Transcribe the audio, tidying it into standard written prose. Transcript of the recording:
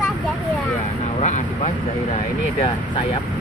Zahira. Ya, Naura Afifa Zahira. Ini ada sayap.